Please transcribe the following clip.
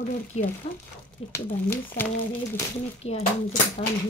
Order किया था। एक तो बैंगल्स आया है, दूसरे में क्या है मुझे पता नहीं।